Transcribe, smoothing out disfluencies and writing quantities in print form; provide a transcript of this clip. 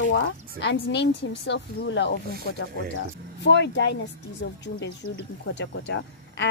And named himself ruler of Nkhotakota. Four dynasties of Jumbes ruled Nkhotakota.